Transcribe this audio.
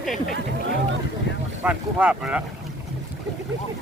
บ้านกู้ภาพมาแล้ว